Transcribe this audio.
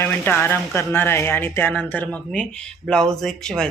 मिनटं आराम करणार आहे आणि त्यानंतर मग मी ब्लाऊज एक शिवायचं.